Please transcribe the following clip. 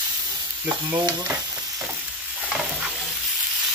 Flip them over.